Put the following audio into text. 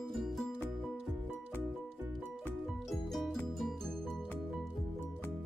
(no speech)